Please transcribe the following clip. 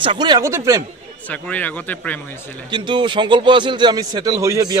চাকৰিৰ আগতে প্ৰেম? চাকৰিৰ আগতে প্ৰেম হৈছিলে। কিন্তু সংকল্প আছিল যে আমি ছেটেল হৈহে বিয়া।